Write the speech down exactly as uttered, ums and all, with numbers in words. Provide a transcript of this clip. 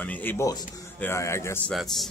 I mean, hey, boss. Yeah, I guess that's.